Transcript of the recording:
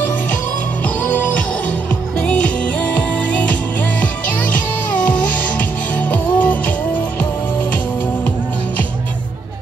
(no speech)